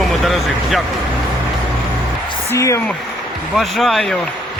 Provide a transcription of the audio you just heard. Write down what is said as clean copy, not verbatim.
Дорожимо. Дякую. Всім бажаю.